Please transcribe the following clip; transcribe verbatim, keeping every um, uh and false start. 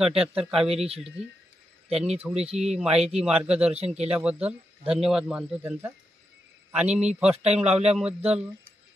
अठ्याहत्तर कावेरी सीडची त्यांनी थोडीशी माहिती मार्गदर्शन केल्याबद्दल धन्यवाद मानतो त्यांचा. आणि मी फर्स्ट टाईम लावल्याबद्दल.